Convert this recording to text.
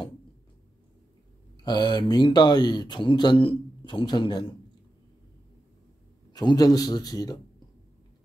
明代崇祯年，崇祯时期的。